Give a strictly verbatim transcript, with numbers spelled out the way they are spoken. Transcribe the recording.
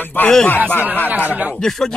Ei, deixa eu